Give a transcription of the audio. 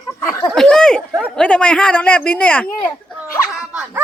เฮ้ยเฮ้ยทำไมห้าต้องแลบลิ้นด้วยอ่ะ นี่